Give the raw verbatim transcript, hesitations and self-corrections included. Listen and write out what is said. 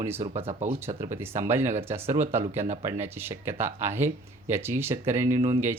स्वरूपाचा पाऊस छत्रपती संभाजीनगरच्या सर्व तालुक्यांना पडण्याची शक्यता आहे, याचीही शेतकऱ्यांनी नोंद घ्यायची.